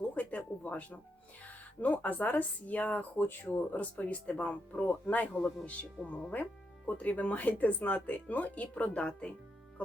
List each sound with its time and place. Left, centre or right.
0.1 s a sound: left
1.8 s speech: left
5.3 s speech: centre
5.6 s speech: centre